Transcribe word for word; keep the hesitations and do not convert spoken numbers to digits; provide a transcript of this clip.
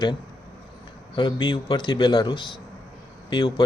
હવે બી ઉપરથી બેલારુસ, પી ઉપર.